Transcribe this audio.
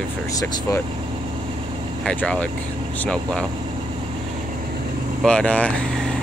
Or 6 foot hydraulic snowplow. But